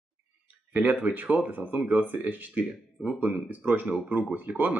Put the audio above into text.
Фиолетовый чехол для Samsung Galaxy S4 выполнен из прочного упругого силикона.